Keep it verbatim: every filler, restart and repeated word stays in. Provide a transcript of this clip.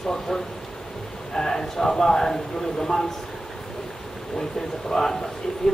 Shorter, uh, inshallah, and during the months we finish the Quran. But if he